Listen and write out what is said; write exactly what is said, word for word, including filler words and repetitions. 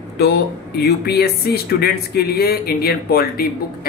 तो U P S C students के लिए Indian polity book.